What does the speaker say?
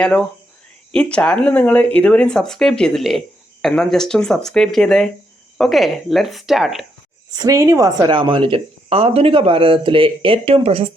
Hello, ഈ channel നിങ്ങൾ ഇതുവരെയും സബ്സ്ക്രൈബ് ചെയ്തില്ലേ? എന്നാൽ ജസ്റ്റ് ഒന്ന് സബ്സ്ക്രൈബ് ചെയ്തേ. Okay, let's start. Srinivasa Ramanujan ആധുനിക ഭാരതത്തിലെ ഏറ്റവും പ്രശസ്ത